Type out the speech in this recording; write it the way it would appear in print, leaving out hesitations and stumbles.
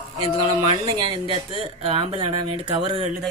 എന്ത് നമ്മുടെ മണ്ണ് ഞാൻ ഇതിന്റെ അകത്ത് ആമ്പൽ നടാൻ വേണ്ടി കവറുകളിൽ.